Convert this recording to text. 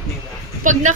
Pag.